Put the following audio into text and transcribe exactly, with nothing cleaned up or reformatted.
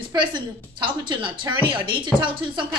This person talking to an attorney or need to talk to some kind.